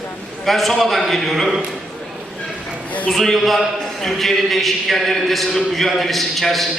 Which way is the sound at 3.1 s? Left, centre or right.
Centre.